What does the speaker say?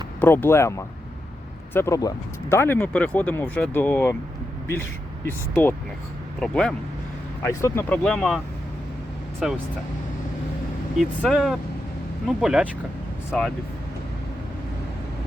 Проблема. Це проблема. Далі ми переходимо вже до більш істотних проблем. А істотна проблема — це ось це. І це, ну, болячка сабів.